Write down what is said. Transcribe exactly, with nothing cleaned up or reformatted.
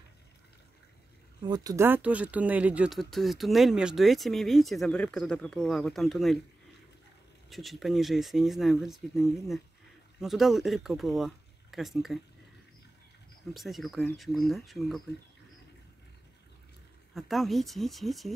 Вот туда тоже туннель идет. Вот туннель между этими, видите, там рыбка туда проплыла. Вот там туннель. Чуть-чуть пониже, если я не знаю, видно, не видно. Но туда рыбка уплыла, красненькая. Ну, посмотрите, какая чугун, да? Чугун какой. А там, видите, видите, видите, видите.